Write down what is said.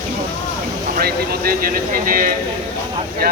আমরা ইতিমধ্যে জেনেছি যে।